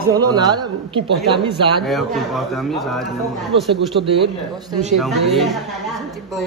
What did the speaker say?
Não rolou nada, o que importa é a amizade. É, o que importa é a amizade, né, mano? Você gostou dele? Gostei. Do jeito dele. Gente boa.